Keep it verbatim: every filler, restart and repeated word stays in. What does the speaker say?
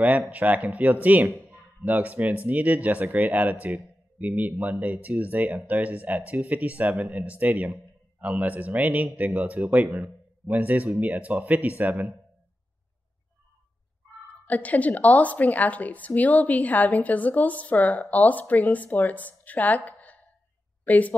Grant Track and Field Team. No experience needed, just a great attitude. We meet Monday, Tuesday, and Thursdays at two fifty-seven in the stadium. Unless it's raining, then go to the weight room. Wednesdays we meet at twelve fifty-seven. Attention all spring athletes. We will be having physicals for all spring sports, track, baseball,